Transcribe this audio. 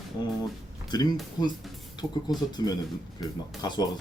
드림 토크 콘서트면은 그 막 가수와.